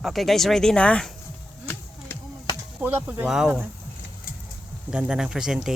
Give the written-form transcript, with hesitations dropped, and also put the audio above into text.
Okay guys, ready na? Wow. Ganda ng presentation.